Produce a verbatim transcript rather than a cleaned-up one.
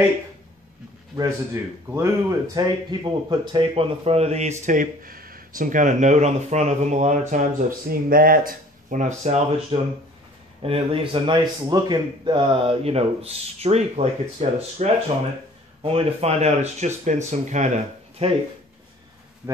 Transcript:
Tape residue, glue and tape. People will put tape on the front of these, tape some kind of note on the front of them. A lot of times I've seen that when I've salvaged them, and it leaves a nice looking, uh, you know, streak like it's got a scratch on it, only to find out it's just been some kind of tape.